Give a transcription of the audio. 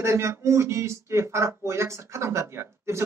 दरमियान ऊंच नीच के फ़र्क को यकसर ख़त्म कर दिया।